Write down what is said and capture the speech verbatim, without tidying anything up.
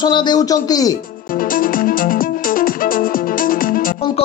ଦେଉଛନ୍ତି।